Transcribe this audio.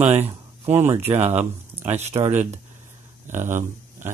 My former job, I started, I